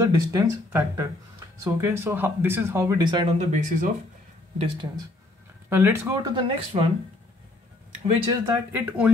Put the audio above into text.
The distance factor. So okay, so this is how we decide on the basis of distance. Now let's go to the next one, which is that it only